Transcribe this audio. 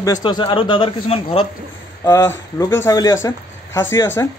ব্যস্ত আছে। আৰু দাদাৰ কিছুমান ঘৰত লোকেল ছাগলী আছে, খাচী আছে।